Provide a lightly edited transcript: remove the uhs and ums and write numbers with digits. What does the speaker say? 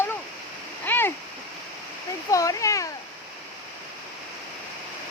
ลูก เอ้ย ติดฝนเนี่ย